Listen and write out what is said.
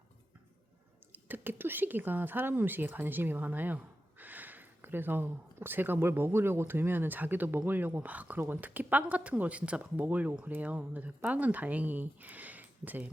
특히 뚜식이가 사람 음식에 관심이 많아요. 그래서 꼭 제가 뭘 먹으려고 들면은 자기도 먹으려고 막 그러고, 특히 빵 같은 걸 진짜 막 먹으려고 그래요. 그래서 빵은 다행히 이제.